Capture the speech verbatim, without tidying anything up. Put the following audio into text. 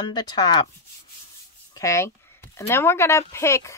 The top. Okay, and then we're gonna pick